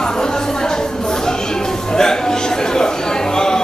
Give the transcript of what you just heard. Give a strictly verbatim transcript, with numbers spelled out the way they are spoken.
Да, что?